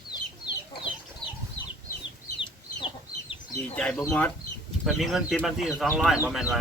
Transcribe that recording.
ดีใจบ่มอด เพิ่นมีเงินติดบัญชีอยู่200บ่แม่นว่า